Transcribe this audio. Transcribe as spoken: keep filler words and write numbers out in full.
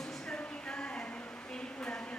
कोशिश करूँगी कहा है मेरी बुला के।